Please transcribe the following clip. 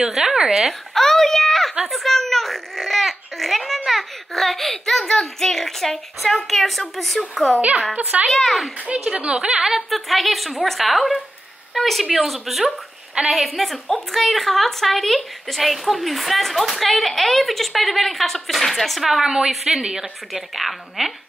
Heel raar, hè? Oh ja! Wat? Toen kan ik nog herinneren dat Dirk zei, zou ik eerst op bezoek komen? Ja, dat zei hij toen. Weet je dat nog? Ja, en hij heeft zijn woord gehouden. Nou is hij bij ons op bezoek. En hij heeft net een optreden gehad, zei hij. Dus hij komt nu vanuit een optreden eventjes bij de Bellinga's op visite. Ze wou haar mooie vlinderjurk voor Dirk aandoen, hè?